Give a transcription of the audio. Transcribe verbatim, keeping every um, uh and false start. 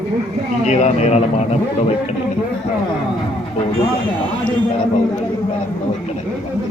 இங்கேதான் ஏராளமான புடவை கடைகள். அதாவது இப்போது யாழ்ப்பாணத்தில் பல பகுதிகளிலும் பல புடவை கடைகள் வந்து.